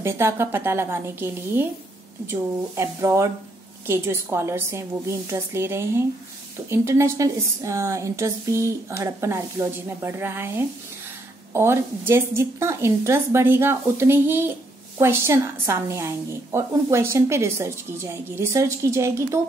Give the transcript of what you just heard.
सभ्यता का पता लगाने के लिए जो अब्रॉड के जो स्कॉलर्स हैं वो भी इंटरेस्ट ले रहे हैं। तो इंटरनेशनल इंटरेस्ट भी हड़प्पन आर्कियोलॉजी में बढ़ रहा है और जितना इंटरेस्ट बढ़ेगा उतने ही क्वेश्चन सामने आएंगे और उन क्वेश्चन पे रिसर्च की जाएगी। तो।